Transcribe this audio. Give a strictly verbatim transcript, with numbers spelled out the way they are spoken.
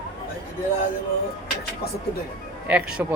ভাই, এটা একশো পঁচাত্তর টাকা। একশো।